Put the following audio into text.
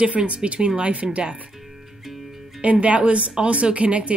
Difference between life and death. And that was also connected.